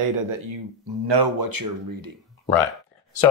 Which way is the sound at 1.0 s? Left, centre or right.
Right.